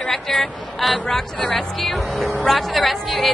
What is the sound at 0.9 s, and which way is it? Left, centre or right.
A woman's voice, centre.